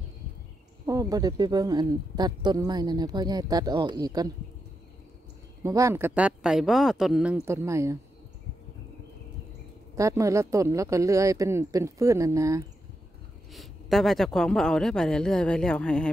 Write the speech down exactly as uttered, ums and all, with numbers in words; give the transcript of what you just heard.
โอ้บ่ได้ไปเบิ่งอันตัดต้นไม้นั่นนะพ่อใหญ่ตัดออกอีกกัน เมื่อวานก็ตัดไปบ่ต้นหนึ่งต้นไม้อะ ตัดมือละต้นแล้วก็เลื่อยเป็นเป็นฟืนนั่นนะ แต่ว่าเจ้าของบ่เอาได้ไปเลื่อยไว้แล้วให้ให้